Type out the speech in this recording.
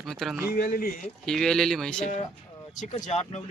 मित्रांनो, ही वेलेली आहे. ही वेलेली म्हैस आहे. तिला, चिकच 8-9.